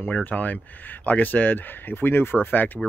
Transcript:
Wintertime. Like I said, if we knew for a fact we